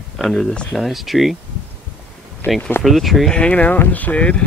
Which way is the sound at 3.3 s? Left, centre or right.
Left.